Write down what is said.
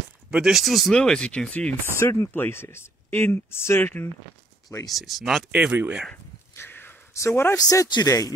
But there's still snow, as you can see, in certain places. In certain places, not everywhere. So what I've said today